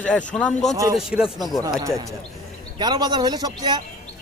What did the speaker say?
সুনামগঞ্জ, এটা সিরাজনগর। আচ্ছা আচ্ছা। গারো বাজার হইলে সবচেয়ে।